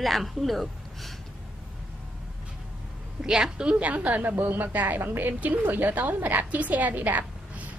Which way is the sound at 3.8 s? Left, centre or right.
Right.